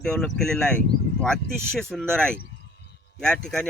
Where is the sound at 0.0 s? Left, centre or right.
Centre.